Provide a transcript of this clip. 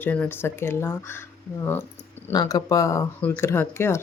ನಡ್ಸೋಕ್ಕೆಲ್ಲ ನಾಗಪ್ಪ ವಿಗ್ರಹಕ್ಕೆ.